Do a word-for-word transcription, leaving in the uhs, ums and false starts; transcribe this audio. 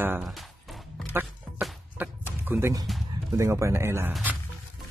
Nah, tek tek tek, gunting gunting apa enak lah.